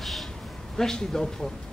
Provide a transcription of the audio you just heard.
Questi dopo.